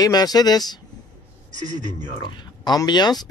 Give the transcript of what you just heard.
Hey Mercedes. Sizi dinliyorum. Ambiyans.